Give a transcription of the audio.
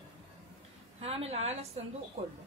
هعمل على الصندوق كله.